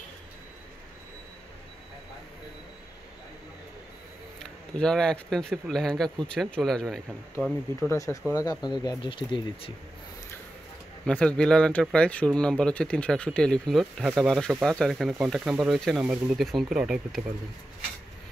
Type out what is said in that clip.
তো যারা এক্সপেন্সিভ লেহেঙ্গা খুঁজছেন চলে আসবেন এখানে। তো আমি ভিডিওটা শেষ করার আগে আপনাদেরকে অ্যাড্রেসটি দিয়ে দিচ্ছি। Messrs Bilal enterprise, showroom number হচ্ছে 361 এলিফেন্ট রোড, ঢাকা 1205। আর এখানে কন্ট্যাক্ট নাম্বার রয়েছে, নাম্বারগুলোতে ফোন করে অর্ডার করতে পারবেন।